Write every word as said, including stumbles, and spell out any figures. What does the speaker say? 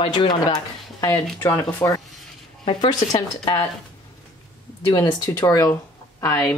I drew it on the back. I had drawn it before. My first attempt at doing this tutorial, I